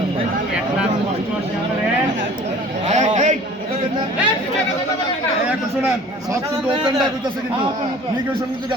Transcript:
1,88,000। এই, এখন শোনেন, সব কিন্তু ওপেন ডাক হইতাছে, কিন্তু নিগোসিয়েশন কিন্তু।